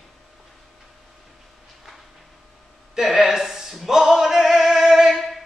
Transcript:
This morning.